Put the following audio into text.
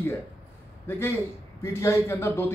है। देखिए, पीटीआई के अंदर दो।